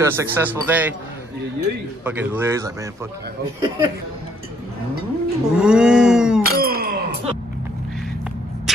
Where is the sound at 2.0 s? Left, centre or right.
Centre.